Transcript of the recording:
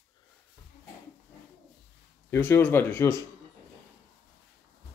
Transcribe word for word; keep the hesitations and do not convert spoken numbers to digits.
Już, już, Wadziuś, już.